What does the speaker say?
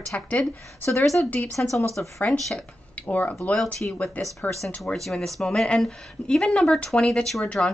Protected. So there's a deep sense almost of friendship or of loyalty with this person towards you in this moment. And even number 20 that you are drawn